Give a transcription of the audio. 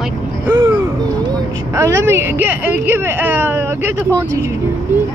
Let me give the phone to Junior.